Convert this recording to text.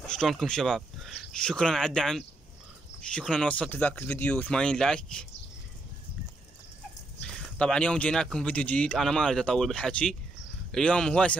شلونكم شباب؟ شكرا على الدعم، شكرا وصلت ذاك الفيديو 80 like. طبعا اليوم جيناكم فيديو جديد، أنا ما أريد أطول بالحكي. اليوم هواي.